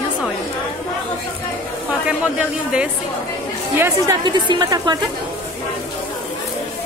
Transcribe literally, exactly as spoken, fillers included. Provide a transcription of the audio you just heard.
Olha. Qualquer modelinho desse. E esses daqui de cima tá quanto?